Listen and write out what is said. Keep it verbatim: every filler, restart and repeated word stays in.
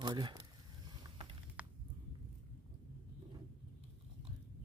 Olha.